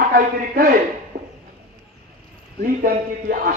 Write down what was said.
काहीतरी करेल. मी त्यांची ती.